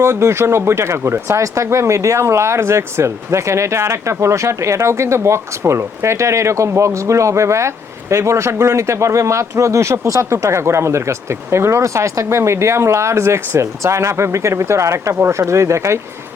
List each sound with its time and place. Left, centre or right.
0.0 s speech: right